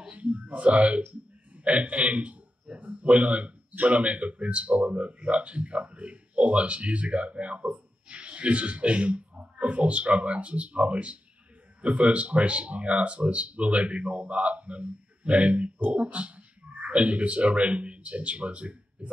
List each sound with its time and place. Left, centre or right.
0.1 s a man's voice: right